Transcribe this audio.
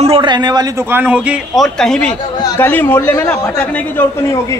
Road रहने वाली दुकान होगी और कहीं भी गली मोहल्ले में ना भटकने की जरूरत नहीं होगी।